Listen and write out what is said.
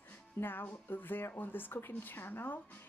Now they're on this cooking channel.